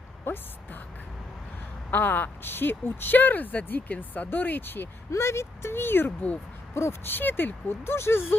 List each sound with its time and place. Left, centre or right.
0.3 s speech: left
1.9 s a woman's voice: left
5.1 s speech: left